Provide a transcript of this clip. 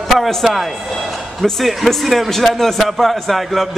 Parasai. Me see them, should I know some Parasai glove.